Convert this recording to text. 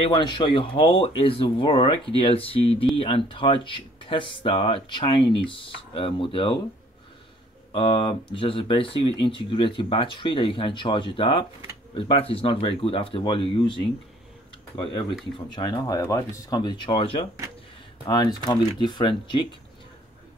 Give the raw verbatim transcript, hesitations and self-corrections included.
I want to show you how is work the L C D and touch tester Chinese uh, model. Uh, just a basic with integrated battery that you can charge it up. The battery is not very good after while you're using, like everything from China. However, this is come with a charger and it's come with a different jig.